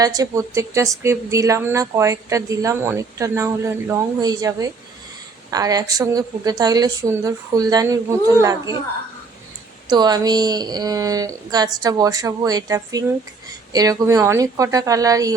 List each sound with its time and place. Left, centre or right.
0.0 s a woman's voice: centre
9.8 s a woman's voice: centre